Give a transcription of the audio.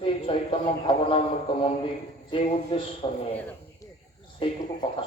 চৈতন্য ভাবনামৃত মন্দির যে উদ্দেশ্য নিয়ে সেইটুকু কথা।